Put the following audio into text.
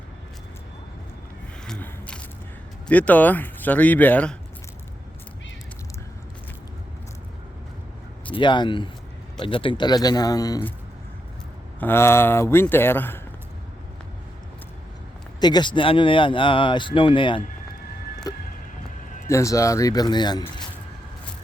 Dito sa river, yan, pagdating talaga ng winter, tigas na ano na yan, snow na yan. Yan sa river na yan.